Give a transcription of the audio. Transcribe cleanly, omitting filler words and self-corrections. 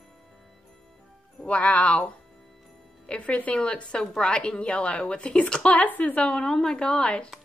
Wow. Everything looks so bright and yellow with these glasses on. Oh my gosh.